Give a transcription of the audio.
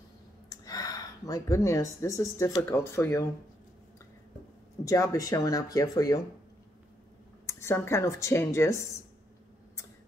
My goodness, this is difficult for you. Job is showing up here for you. Some kind of changes.